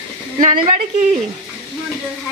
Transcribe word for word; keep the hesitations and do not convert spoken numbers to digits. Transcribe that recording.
নানির বাড়ি কি?